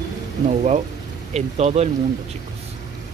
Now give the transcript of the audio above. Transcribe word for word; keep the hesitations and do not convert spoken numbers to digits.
Noubao en todo el mundo, chicos.